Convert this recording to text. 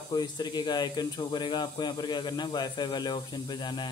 आपको इस तरीके का आइकन शो करेगा। आपको यहाँ पर क्या करना है, वाईफाई वाले ऑप्शन पे जाना है।